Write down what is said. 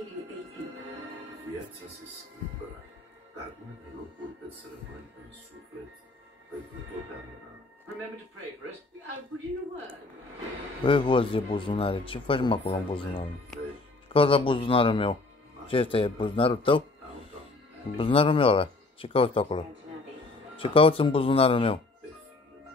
Viața se schimbă, dar unele locuri îți rămân în suflet pentru totdeauna. Remember to pray for us. I'll put in a word. Băi, hoț de buzunare, ce faci, mă, acolo în buzunarul? Ce cauți la buzunarul meu? Ce este, e buzunarul tău? Buzunarul meu ăla. Ce cauți tu acolo? Ce cauți în buzunarul meu?